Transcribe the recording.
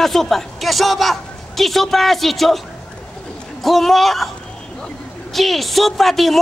Sopa. ¿Qué sopa? ¿Qué sopa has hecho? ¿Cómo? ¿Qué sopa de